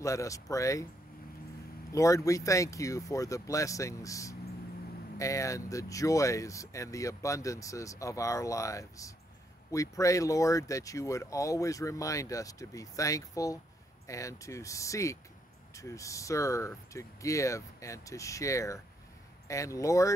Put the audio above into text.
Let us pray. Lord, we thank you for the blessings and the joys and the abundances of our lives. We pray, Lord, that you would always remind us to be thankful and to seek to serve, to give, and to share. And Lord,